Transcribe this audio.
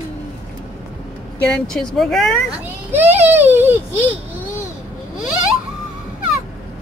¿Quieren cheeseburger? Sí.